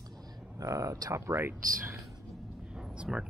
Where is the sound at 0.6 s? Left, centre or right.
Right.